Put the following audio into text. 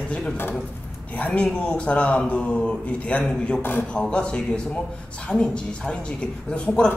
애들이 그러더라고요. 대한민국 사람들, 이 대한민국 여권의 파워가 세계에서 뭐 3인지 4인지 이렇게 그래서 손가락.